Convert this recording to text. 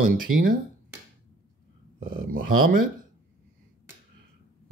Valentina, Muhammad,